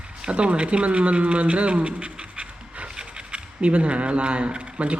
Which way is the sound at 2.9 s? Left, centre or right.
Right.